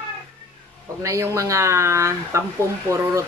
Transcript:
Huwag na yung mga tampong pururot.